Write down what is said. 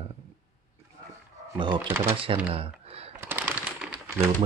Mở hộp cho các bác xem là L40.